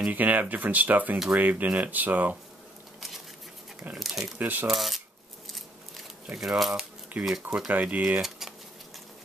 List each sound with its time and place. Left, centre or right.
0.1 s speech: right
4.0 s speech: centre
4.4 s speech: right
4.6 s speech: centre
6.6 s speech: centre
7.1 s speech: right
7.4 s speech: centre
7.7 s speech: right
8.2 s a sound: centre